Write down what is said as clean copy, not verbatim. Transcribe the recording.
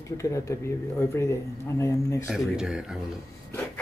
Look at the video every day, and I am next to you. Every day I will look.